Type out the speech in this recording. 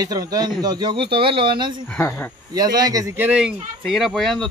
Entonces nos dio gusto verlo, ¿verdad, Nancy? Ya saben que si quieren seguir apoyando.